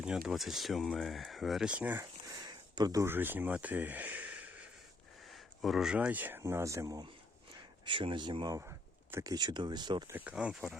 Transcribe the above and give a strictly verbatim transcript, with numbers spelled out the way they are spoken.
Дня двадцять сьоме вересня. Продовжую знімати урожай на зиму. Що не знімав такий чудовий сорт, як амфора.